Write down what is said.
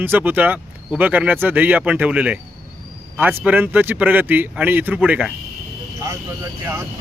उंच पुतळा उभं करण्याचं ध्येय आपण ठेवलेलं आहे. आजपर्यंतची प्रगती आणि इथून पुढे काय? आज.